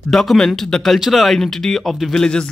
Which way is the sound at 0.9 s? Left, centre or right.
Centre.